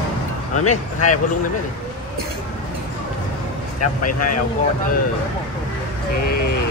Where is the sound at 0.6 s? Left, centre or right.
Left.